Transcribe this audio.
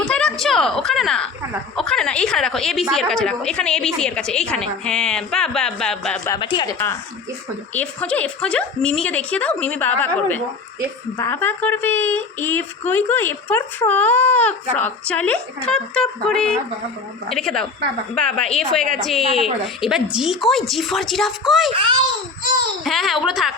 কোথায় রাখছো? ওখানে না, ওখানে না, এইখানে রাখো, ABC এর কাছে রাখো, এখানে ABC এর কাছে, এইখানে। হ্যাঁ, বা বা বা বা বা, ঠিক আছে। এফ খোঁজো। এফ খোঁজো, এফ খোঁজো। মিমিকে দেখিয়ে দাও, মিমি বাবা করবে। এফ। বাবা করবে। এফ কই গো? F for frock. Frock চলে থপ থপ করে। রেখে দাও। বাবা, এফ হয়ে গেছে। এবার জি কই? G for giraffe কই? হ্যাঁ, ওগুলো থাক।